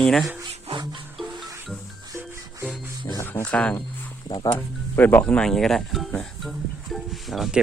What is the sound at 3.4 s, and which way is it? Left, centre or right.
Speech, left.